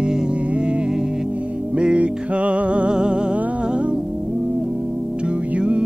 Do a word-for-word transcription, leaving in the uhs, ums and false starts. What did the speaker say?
May come to you.